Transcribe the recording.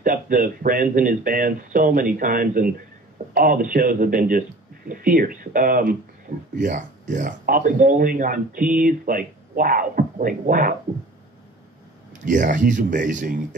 Up the friends in his band so many times, and all the shows have been just fierce. Yeah. Ollie Bowling on keys, like wow. Yeah, he's amazing.